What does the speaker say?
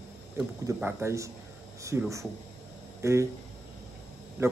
Et beaucoup de partage s'il le faut. Et les